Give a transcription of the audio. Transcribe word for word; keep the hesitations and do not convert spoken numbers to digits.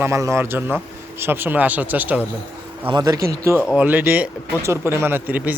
মালামাল নেওয়ার জন্য সবসময় আসার চেষ্টা করবেন। আমাদের কিন্তু অলরেডি প্রচুর পরিমাণে থ্রি পিস।